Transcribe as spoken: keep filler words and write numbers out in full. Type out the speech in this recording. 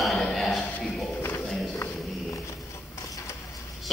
And ask people for the things that we need.